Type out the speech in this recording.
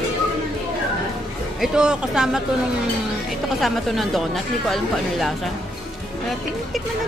Ito kasama to ng donut. Hindi ko alam kung ano lasa. Tikman na.